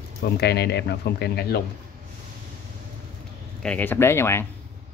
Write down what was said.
Phôm cây này đẹp nè, phôm cây này lùng. Cây này cây sắp đế nha bạn.